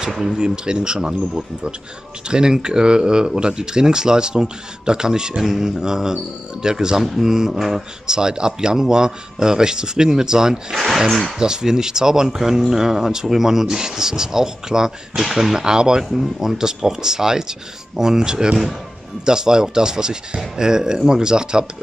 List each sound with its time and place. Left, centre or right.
0.3 s speech: right
5.4 s mantra: centre
5.8 s speech: centre
8.1 s speech: centre
16.1 s speech: centre